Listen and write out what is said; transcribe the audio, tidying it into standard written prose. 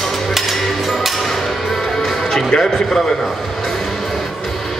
Činka je připravená.